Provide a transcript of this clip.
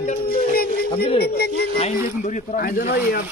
আইন দেখুন ধরিয়ে তোরা।